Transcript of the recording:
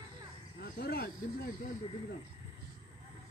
త్వరగా దింపుదాం, దింపుదాం.